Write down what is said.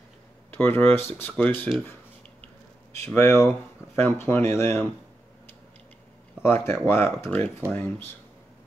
Toys R Us exclusive. Chevelle. I found plenty of them. I like that white with the red flames.